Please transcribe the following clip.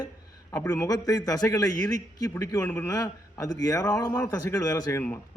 அப்படி முகத்தை தசைகளை இறுக்கி பிடிக்க வேண்டும்னா அதுக்கு ஏராளமான தசைகள் வேலை செய்யணுமா.